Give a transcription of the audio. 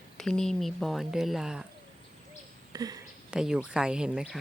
ที่นี่มีบอนด้วยล่ะ แต่อยู่ไกลเห็นไหมคะ